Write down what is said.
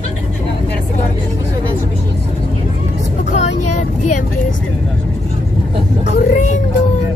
Spokojnie, wiem, gdzie jestem. Corendon!